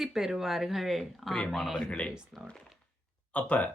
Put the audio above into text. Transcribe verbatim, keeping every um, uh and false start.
பெறுவார்கள். பிரியமானவர்களே, Praise Lord. அப்ப.